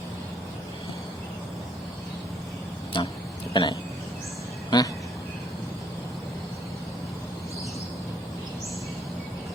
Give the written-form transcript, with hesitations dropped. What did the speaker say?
เอาจะไปไหน ฮะ